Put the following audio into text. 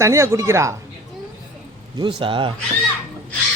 தனியாக குடிக்கிறா? ஜூஸா?